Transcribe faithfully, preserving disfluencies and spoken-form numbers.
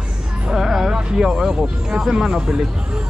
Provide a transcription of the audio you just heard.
Äh, vier Euro. Ist immer noch billig.